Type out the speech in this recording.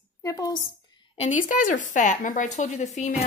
Nipples. And these guys are fat. Remember I told you the female